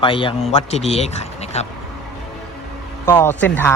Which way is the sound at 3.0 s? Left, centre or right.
Centre.